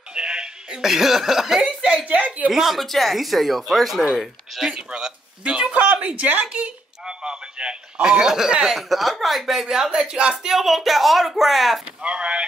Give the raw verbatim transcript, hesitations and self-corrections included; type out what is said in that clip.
Jackie. Did he say Jackie or Mama he said, Jackie? He said your first name. Jackie, brother. Did you call me Jackie? I'm Mama Jackie. Oh, okay. All right, baby. I'll let you. I still want that autograph. All right.